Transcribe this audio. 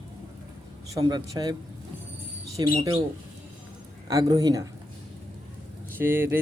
সম্রাট সাহেব, সে মোটেও আগ্রহী না। সে।